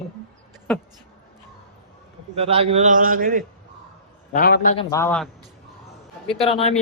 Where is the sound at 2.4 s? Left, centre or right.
Right.